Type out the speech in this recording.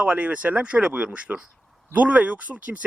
Aleyhi ve sellem şöyle buyurmuştur. Dul ve yoksul kimse.